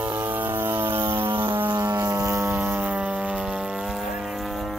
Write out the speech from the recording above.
(no speech)